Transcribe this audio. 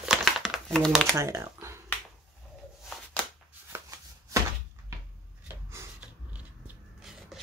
And then we'll try it out.